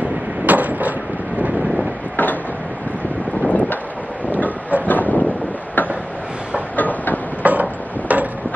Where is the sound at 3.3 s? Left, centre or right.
Left.